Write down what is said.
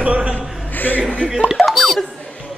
Orang kaget-kaget.